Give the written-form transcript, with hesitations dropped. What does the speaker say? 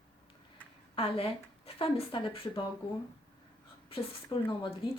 Ale trwamy stale przy Bogu przez wspólną modlitwę.